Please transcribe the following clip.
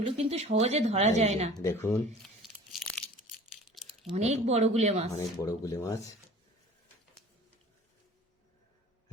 কিন্তু সহজে ধরা যায় না। দেখুন, অনেক বড় গুলে মাছ, অনেক বড় গুলে মাছ।